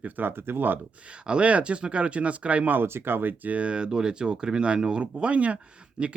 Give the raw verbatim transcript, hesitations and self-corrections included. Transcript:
Втратити владу. Але, чесно кажучи, нас край мало цікавить е, доля цього кримінального групування, яке